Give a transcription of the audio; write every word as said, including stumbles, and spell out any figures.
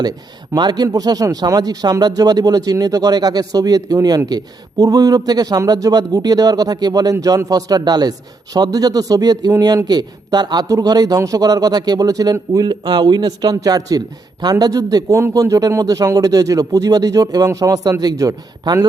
মার্কিন প্রশাসন সামাজিক সাম্রাজ্যবাদী বলে চিহ্নিত করে কাকে? সোভিয়েত ইউনিয়নকে। পূর্ব ইউরোপ থেকে সাম্রাজ্যবাদ গুটিয়ে দেওয়ার কথা কে বলেন? জন ফস্টার ডালেস। সদ্যজাত সোভিয়েত ইউনিয়নকে তার আতুর ঘরেই ধ্বংস করার কথা কে বলেছিলেন? Will Winston Churchill. ঠান্ডা যুদ্ধে কোন কোন জোটের মধ্যে সংগঠিত হয়েছিল? পুঁজিবাদী জোট এবং সমাজতান্ত্রিক জোট। ঠান্ডা।